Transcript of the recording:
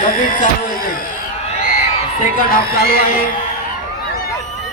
लगेच चालू आहे, सेकंड हाफ चालू आहे.